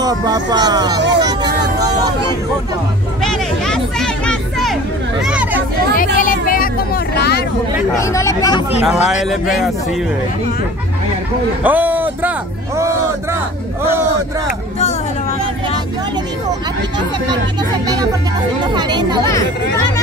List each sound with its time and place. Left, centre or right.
0.0 s speech: centre
1.1 s a sound: centre
3.2 s music: centre
5.2 s hubbub: centre
6.1 s vehicle: left
8.0 s speech: centre
8.8 s speech: centre
11.6 s music: centre
18.7 s speech: centre